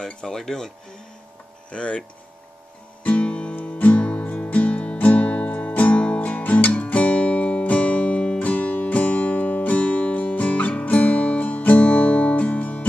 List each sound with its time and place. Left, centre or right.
0.0 s speech: centre
1.7 s speech: left
3.0 s guitar: left
3.5 s music: left